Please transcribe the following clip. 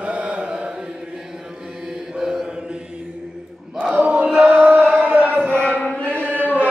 مولاي صل.